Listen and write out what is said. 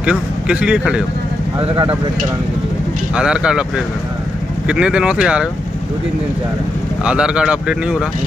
किस लिए खड़े हो? आधार कार्ड अपडेट कराने के लिए। आधार कार्ड अपडेट करना। कितने दिनों से आ रहे हो? 2-3 दिन से आ रहे हैं। आधार कार्ड अपडेट नहीं हो रहा?